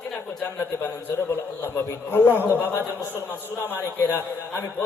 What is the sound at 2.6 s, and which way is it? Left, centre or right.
A man's voice, left.